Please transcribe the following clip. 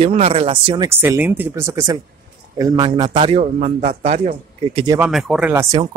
Tiene una relación excelente. Yo pienso que es el mandatario que lleva mejor relación.